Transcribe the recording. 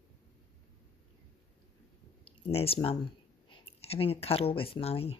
And there's Mum having a cuddle with Mummy.